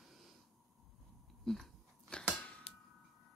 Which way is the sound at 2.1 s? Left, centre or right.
Centre.